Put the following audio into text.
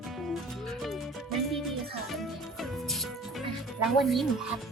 นั่งดีๆค่ะ แล้ววันนี้หนู happy.